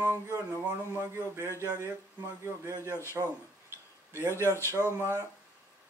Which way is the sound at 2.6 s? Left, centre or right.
Right.